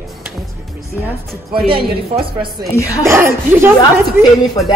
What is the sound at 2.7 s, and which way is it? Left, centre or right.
Speech, centre.